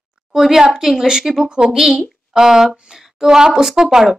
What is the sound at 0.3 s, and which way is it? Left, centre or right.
A woman's voice, centre.